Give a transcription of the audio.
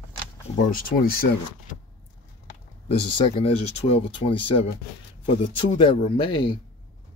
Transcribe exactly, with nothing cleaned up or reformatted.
Verse twenty-seven. This is Second Esdras twelve and twenty-seven. For the two that remain.